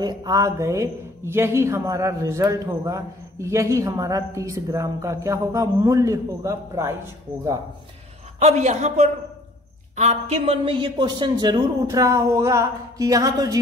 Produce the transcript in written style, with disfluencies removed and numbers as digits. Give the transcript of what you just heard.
आ गए, यही हमारा रिजल्ट होगा, यही हमारा 30 ग्राम का क्या होगा, मूल्य होगा, प्राइस होगा। अब यहां पर आपके मन में ये क्वेश्चन जरूर उठ रहा होगा कि यहां तो।